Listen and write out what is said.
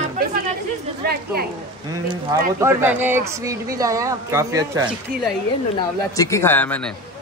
हाँ, वो तो और मैंने एक स्वीट भी लाया, काफी अच्छा है। चिक्की लाई है लोनावला। चिक्की खाया मैंने।